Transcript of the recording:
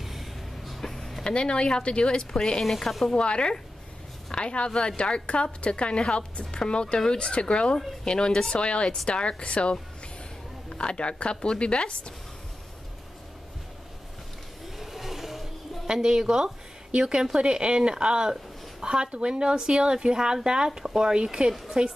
And then all you have to do is put it in a cup of water. I have a dark cup to kind of help to promote the roots to grow. You know, in the soil it's dark, so a dark cup would be best. And there you go. You can put it in a hot window seal if you have that, or you could place